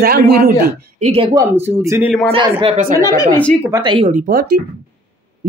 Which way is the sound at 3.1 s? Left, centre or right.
Centre.